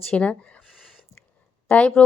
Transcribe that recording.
না। তাই।